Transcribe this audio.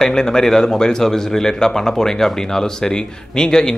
டைமில் இந்த மாதிரி ஏதாவது மொபைல் சர்வீஸ் ரிலேட்டடாக பண்ண போகிறீங்க அப்படின்னாலும் சரி, நீங்கள்.